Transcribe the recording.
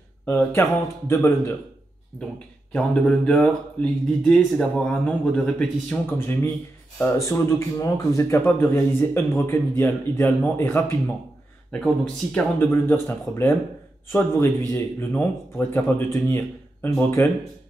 40 double under. Donc 40 double under, l'idée c'est d'avoir un nombre de répétitions, comme je l'ai mis sur le document, que vous êtes capable de réaliser unbroken idéalement et rapidement. D'accord? Donc si 40 double under c'est un problème, soit vous réduisez le nombre pour être capable de tenir unbroken.